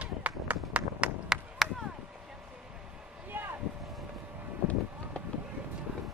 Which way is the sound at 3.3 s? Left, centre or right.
Right.